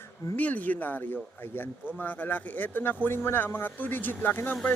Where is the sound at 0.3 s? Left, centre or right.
Left.